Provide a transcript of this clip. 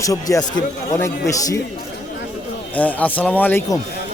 সবজি আজকে অনেক বেশি। আসসালামু আলাইকুম।